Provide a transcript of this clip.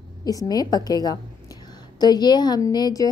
इसमें पकेगा। तो ये हमने जो